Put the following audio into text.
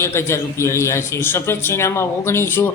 1000 રૂપિયા રહ્યા છે. સફેદ ચણામાં 1900.